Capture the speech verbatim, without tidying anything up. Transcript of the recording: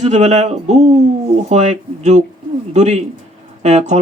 বেলা বহু কয়েক যুগ ধরি।